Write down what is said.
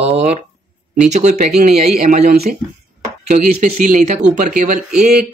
और नीचे कोई पैकिंग नहीं आई अमेज़न से, क्योंकि इस पर सील नहीं था। ऊपर केवल एक